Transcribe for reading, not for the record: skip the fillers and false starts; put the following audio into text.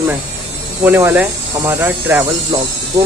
में होने वाला है हमारा ट्रैवल व्लॉग।